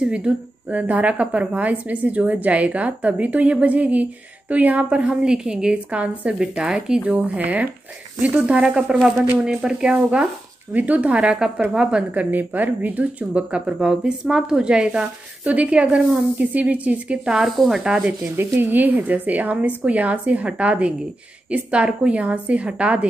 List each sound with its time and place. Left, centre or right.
0.0 s a woman's voice: right
7.0 s speech: right
8.6 s speech: centre
10.7 s a woman's voice: right; by 12.0 s centre
12.1 s a woman's voice: right
17.2 s speech: centre
18.3 s a woman's voice: right